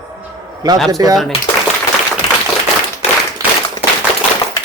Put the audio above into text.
Clap గట్టిగా. కొట్టండి.